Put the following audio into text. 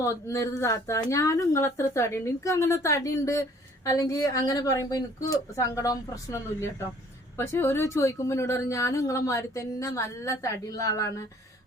തോന്നരുത് താത്ത, ഞാനും നിങ്ങളത്ര തടിയുണ്ട്, എനിക്ക് അങ്ങനെ തടിയുണ്ട് അല്ലെങ്കിൽ അങ്ങനെ പറയുമ്പോൾ എനിക്ക് സങ്കടവും പ്രശ്നമൊന്നുമില്ല കേട്ടോ. പക്ഷെ ഒരു ചോദിക്കുമ്പോൾ എന്നോട് പറയും, ഞാനും നിങ്ങളെ മാതിരി തന്നെ നല്ല തടിയുള്ള ആളാണ്.